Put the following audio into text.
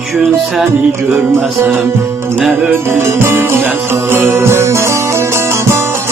Gün səni görməsəm, nə ölüyüm, nə sağım.